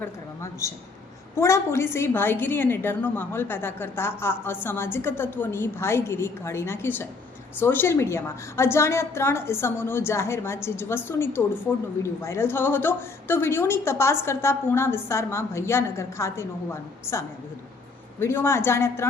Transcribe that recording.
કરવામાં આવી છે. પૂણા પોલીસે ભાઈગીરી અને ડરનો માહોલ પેદા કરતા આ અસામાજિક તત્વોની ભાઈગીરી કાઢી નાખી છે. સોશિયલ મીડિયામાં અજાણ્યા ત્રણ ઇસમોનો જાહેરમાં ચીજવસ્તુની તોડફોડનો વિડીયો વાયરલ થયો હતો, તો વિડીયોની તપાસ કરતા પૂણા વિસ્તારમાં ભૈયાનગર ખાતેનો હોવાનું સામે આવ્યું હતું. વિડીયોમાં અજાણ્યા ત્રણ